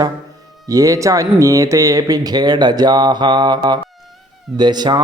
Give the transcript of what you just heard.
യേ ചാന്യേ തേപി ഖേടജാഃ.